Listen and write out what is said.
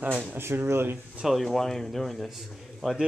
I should really tell you why I'm even doing this. Well, I did.